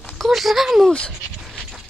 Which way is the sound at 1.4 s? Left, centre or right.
Centre.